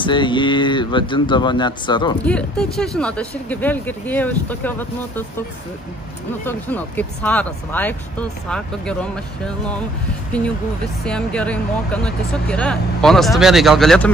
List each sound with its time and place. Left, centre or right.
0.0 s speech: centre
6.4 s speech: centre
11.1 s speech: centre